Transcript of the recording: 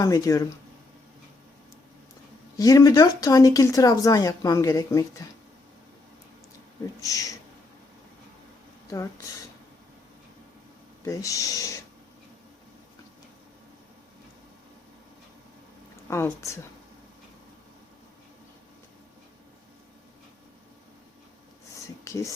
Ediyorum. 24 tane ikili trabzan yapmam gerekmekte. 3 4 5 6 8.